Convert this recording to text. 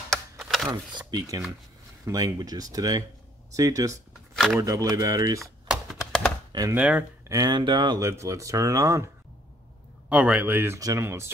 I'm speaking languages today. See, just 4 AA batteries in there, and let's turn it on. All right, ladies and gentlemen, let's